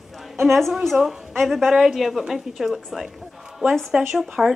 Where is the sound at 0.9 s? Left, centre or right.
Centre.